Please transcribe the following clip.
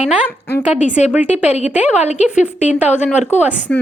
ఇంకా డిసేబిలిటీ పెరిగితే వాళ్ళకి 15,000 వరకు వస్తుంది.